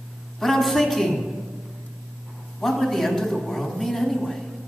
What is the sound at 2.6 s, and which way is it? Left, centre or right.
A man's voice, centre.